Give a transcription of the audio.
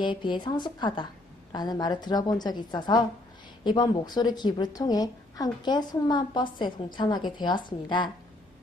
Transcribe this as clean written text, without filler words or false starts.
비해 성숙하다 라는 말을 들어본 적이 있어서 이번 목소리 기부를 통해 함께 속마음 버스에 동참하게 되었습니다.